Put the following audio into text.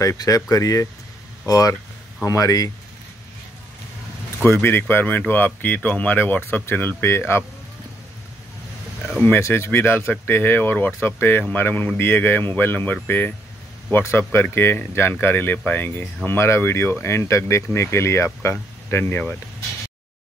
Subscribe करिए और हमारी कोई भी रिक्वायरमेंट हो आपकी तो हमारे व्हाट्सअप चैनल पे आप मैसेज भी डाल सकते हैं और व्हाट्सअप पे हमारे दिए गए मोबाइल नंबर पे व्हाट्सअप करके जानकारी ले पाएंगे। हमारा वीडियो एंड तक देखने के लिए आपका धन्यवाद।